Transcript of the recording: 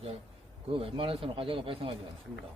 이제 그 웬만해서는 화재가 발생하지 않습니다.